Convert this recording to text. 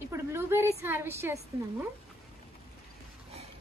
ఇప్పుడు blueberries harvest చేస్తున్నాము.